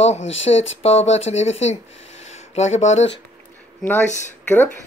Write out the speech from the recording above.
Reset, power button, everything like about it. Nice grip.